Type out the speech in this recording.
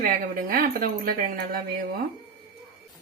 வேக விடுங்க. அப்போ தான் உருளைக்கிழங்கு நல்லா வேகும்.